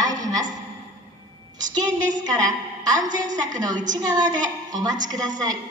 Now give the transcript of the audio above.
参ります。危険ですから安全柵の内側でお待ちください。